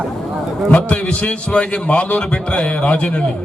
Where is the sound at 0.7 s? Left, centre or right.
Left.